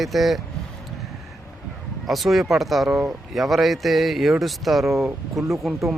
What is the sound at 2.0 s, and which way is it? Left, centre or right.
Speech, centre.